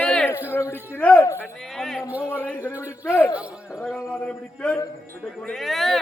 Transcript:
சிறைபிடிக்கிறேன். அந்த மூவரை சிறைபிடிப்பேன். பிரகலாதனை பிடிப்பேன்.